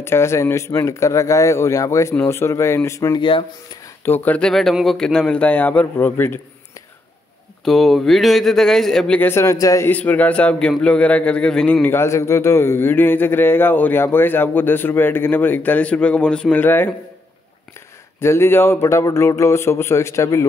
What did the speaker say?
अच्छा खासा इन्वेस्टमेंट कर रखा है और यहाँ पर गाइस 900 रुपये का इन्वेस्टमेंट किया। तो करते बैठ हमको कितना मिलता है यहाँ पर प्रॉफिट। तो वीडियो यहीं तक गाइस, एप्लीकेशन अच्छा है, इस प्रकार से आप गेम प्ले वगैरह करके विनिंग निकाल सकते हो। तो वीडियो यहीं तक रहेगा। और यहाँ पर गाइस आपको 10 रुपये ऐड करने पर 41 रुपये का बोनस मिल रहा है। जल्दी जाओ फटाफट लूट लो, 100 100 एक्स्ट्रा भी।